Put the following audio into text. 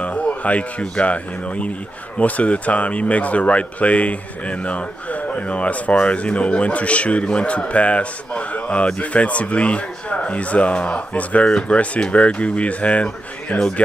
High IQ guy. You know, he most of the time he makes the right play, and you know, as far as, you know, when to shoot, when to pass. Defensively, he's very aggressive, very good with his hand. You know,